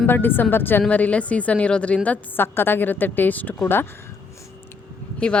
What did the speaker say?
December, ಜನ್ವರಿಲೇ season ಇರೋದ್ರಿಂದ ಸಖತ್ತಾಗಿರುತ್ತೆ taste ಕೂಡ. ಇವಾಗ.